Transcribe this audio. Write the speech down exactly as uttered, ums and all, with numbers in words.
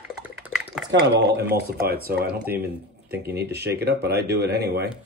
It's kind of all emulsified, so I don't even think you need to shake it up, but I do it anyway.